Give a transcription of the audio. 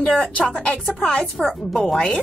Kinder Chocolate Egg Surprise for boys.